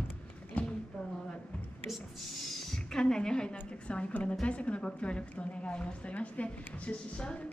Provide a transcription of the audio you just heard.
館内にお入りのお客様にコロナ対策のご協力とお願いをしておりまして、手指消毒。